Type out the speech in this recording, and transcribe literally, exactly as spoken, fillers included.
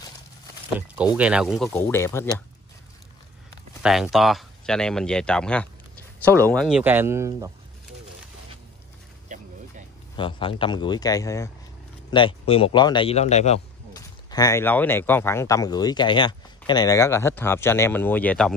Ừ, củ cây nào cũng có củ đẹp hết nha. Tàn to cho anh em mình về trồng ha. Số lượng khoảng nhiêu cây anh? Trăm rưỡi cây. À, khoảng trăm rưỡi cây thôi ha. Đây, nguyên một lối ở đây với lối ở đây phải không? Ừ. Hai lối này có khoảng trăm rưỡi cây ha. Cái này là rất là thích hợp cho anh em mình mua về trồng.